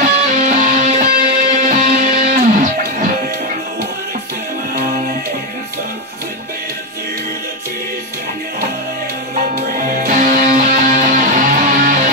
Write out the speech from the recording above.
(no speech)